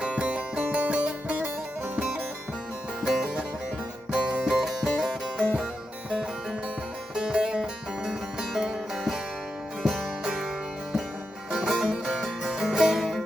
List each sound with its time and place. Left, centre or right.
0.0 s music: centre
3.0 s music: centre
5.4 s music: centre
7.2 s music: centre
11.5 s music: centre